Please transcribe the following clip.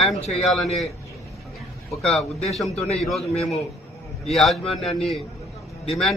న్యాయం చేయాలనే ఒక ఉద్దేశంతోనే ఈరోజు మేము ఈ యాజమాన్యాన్ని డిమాండ్.